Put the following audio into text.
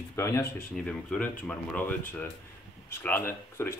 Wypełniacz, jeszcze nie wiemy który, czy marmurowy, czy szklany, któryś.